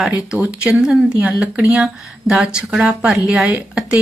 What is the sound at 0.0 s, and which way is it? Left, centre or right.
Speech, centre.